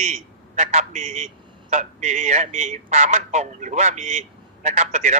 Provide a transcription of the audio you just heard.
นะครับมีความมั่นคงหรือว่ามีนะครับเสถียร